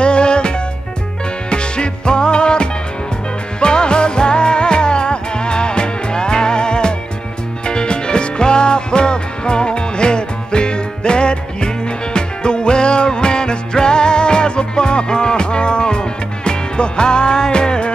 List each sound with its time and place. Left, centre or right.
0.0 s music: left